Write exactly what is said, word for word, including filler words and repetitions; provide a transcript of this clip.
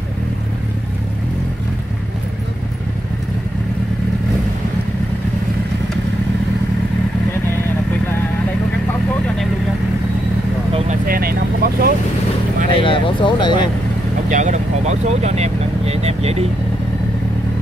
Xe này đặc biệt là ở đây có gắn báo số cho anh em luôn nha. Thường là xe này nó không có báo số, nhưng mà đây, đây là báo số này luôn. Hỗ trợ cái đồng hồ báo số cho anh em là vậy anh em dễ đi.